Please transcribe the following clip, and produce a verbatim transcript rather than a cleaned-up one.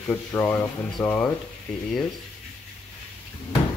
Good dry off inside the ears.